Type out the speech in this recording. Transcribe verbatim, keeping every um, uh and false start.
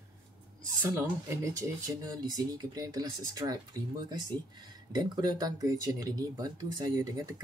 Salam N H A Channel di sini. Kepada yang telah subscribe, terima kasih. Dan kepada yang datang ke channel ini, bantu saya dengan tekan